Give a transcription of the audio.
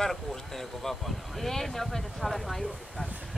Karkuun sitten joku vapaana. Ei, ne opetetaan olemaan itse.